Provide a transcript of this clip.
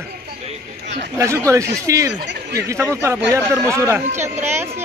Gracias por existir y aquí estamos para apoyarte, hermosura. Muchas gracias.